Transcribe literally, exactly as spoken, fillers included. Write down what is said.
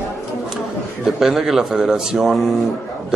Depende que la federación.